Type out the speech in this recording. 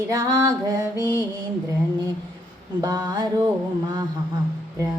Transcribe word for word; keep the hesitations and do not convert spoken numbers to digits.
ರಾಘವೇಂದ್ರನೆ ಬಾರೋ ಮಹಾಪ್ರಭು.